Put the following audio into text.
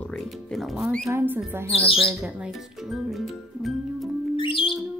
Been a long time since I had a bird that likes jewelry.